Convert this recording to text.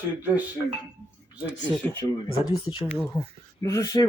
Десь за 200 чоловік. За 200 чоловік. Ого. Ну, з усієї.